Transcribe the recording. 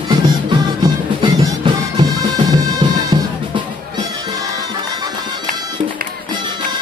(no speech)